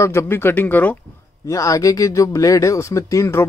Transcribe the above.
आप जब भी कटिंग करो, यहाँ आगे के जो ब्लेड है उसमें 3 ड्रॉप।